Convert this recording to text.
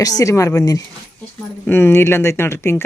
ಎಷ್ಟು ಸೀರೆ ಮಾರಿ ಬಂದೀನಿ. ಇಲ್ಲೊಂದು ಐತೆ ನೋಡ್ರಿ ಪಿಂಕ್.